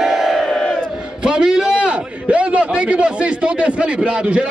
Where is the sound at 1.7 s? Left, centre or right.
Right.